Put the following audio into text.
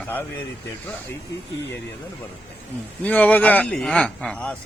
Kaveri theatre ಈ ಏರಿಯಾದಲ್ಲಿ ಬರುತ್ತೆ. ನೀವು ಅವಾಗ ಅಲ್ಲಿ ಆ.